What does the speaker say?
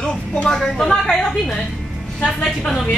Rób, pomagaj. Pomagaj, robimy. Czas leci, panowie.